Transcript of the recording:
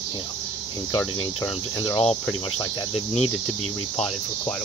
you know, in gardening terms, and they're all pretty much like that. They've needed to be repotted for quite a